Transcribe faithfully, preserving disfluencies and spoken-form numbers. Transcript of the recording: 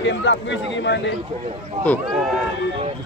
Came Black Breezy game man. Hmm.